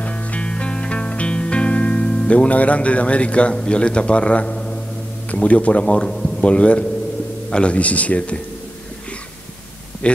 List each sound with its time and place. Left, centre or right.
0.0 s music: left
2.0 s a man's voice: left
10.0 s a man's voice: left